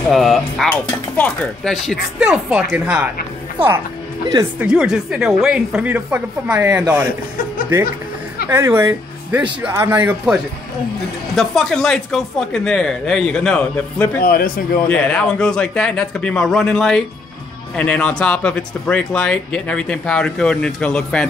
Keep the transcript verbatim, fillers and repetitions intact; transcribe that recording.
Uh, ow, fucker. That shit's still fucking hot. Fuck. You just, you were just sitting there waiting for me to fucking put my hand on it, dick. Anyway, this, I'm not even gonna push it. The fucking lights go fucking there. There you go. No, the flip it. Oh, this one going like that. Yeah, that one goes like that, and that's gonna be my running light. And then on top of it's the brake light, getting everything powder coated, and it's gonna look fantastic.